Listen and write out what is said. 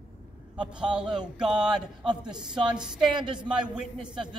Apollo, god of the sun, stand as my witness as the